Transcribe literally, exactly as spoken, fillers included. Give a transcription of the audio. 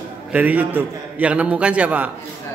Dari YouTube. Yang nemukan siapa?